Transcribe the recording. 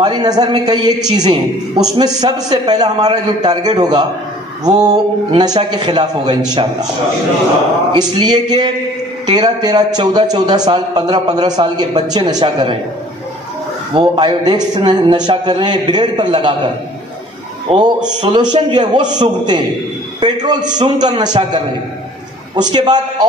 हमारी नज़र में कई एक चीज़ें हैं, उसमें सबसे पहला हमारा जो टारगेट होगा वो नशा के खिलाफ होगा इंशाअल्लाह। इसलिए कि 13-13, 14-14 साल, 15-15 साल के बच्चे नशा कर रहे हैं, वो आयोडेक्स नशा कर रहे हैं ब्रेड पर लगाकर, वो सोल्यूशन जो है वो सूंघते हैं, पेट्रोल सूंघ कर नशा कर रहे हैं। उसके बाद।